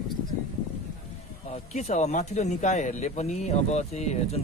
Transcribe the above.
के छ अब माथिल्लो निकायहरूले पनि अब चाहिँ जुन।